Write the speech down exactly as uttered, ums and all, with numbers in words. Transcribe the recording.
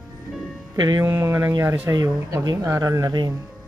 Pero yung mga nangyari sa'yo, maging aral na rin.